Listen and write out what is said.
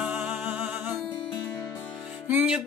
Не.